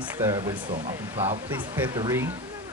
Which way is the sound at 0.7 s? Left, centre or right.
Right.